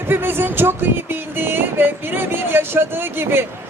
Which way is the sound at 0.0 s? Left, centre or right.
Right.